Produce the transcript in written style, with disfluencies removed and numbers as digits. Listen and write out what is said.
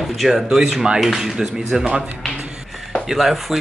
No dia 2 de maio de 2019. E lá eu fui.